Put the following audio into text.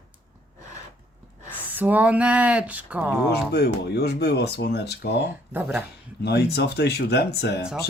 Słoneczko. Już było słoneczko. Dobra. No i co w tej siódemce? Co?